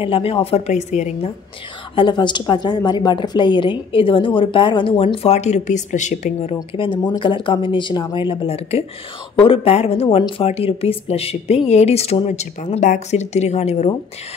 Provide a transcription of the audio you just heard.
எல்லாமே offer price earring தான். அதில் ஃபஸ்ட்டு பார்த்தீங்கன்னா இந்த மாதிரி பட்டர்ஃப்ளை இயரிங். இது வந்து ஒரு பேர் வந்து 140 rupees plus shipping வரும். ஓகேவா? இந்த மூணு கலர் காம்பினேஷன் அவைலபிளாக இருக்குது. ஒரு பேர் வந்து 140 rupees plus shipping. AD stone வச்சுருப்பாங்க. பேக் சைடு திருகாணி வரும்.